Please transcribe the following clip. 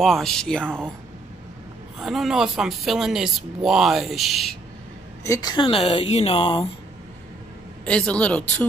Wash, y'all. I don't know if I'm feeling this wash. It kind of, you know, is a little too